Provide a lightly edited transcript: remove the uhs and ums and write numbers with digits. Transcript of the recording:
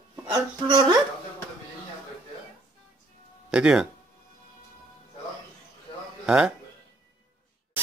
Ne diyorsun? He?